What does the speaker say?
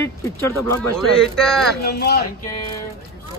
Picture तो blockbuster. Hit है.